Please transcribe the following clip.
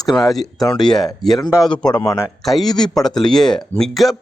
கனகராஜ் தன்னுடைய இரண்டாவது படமான கைதி படத்திலேயே மிக